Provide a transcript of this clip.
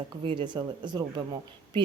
Вирізали, зробимо.